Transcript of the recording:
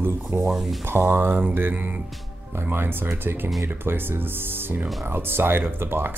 Lukewarm pond, and my mind started taking me to places, you know, outside of the box.